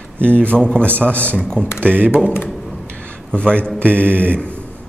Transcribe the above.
E vamos começar assim, com table, vai ter.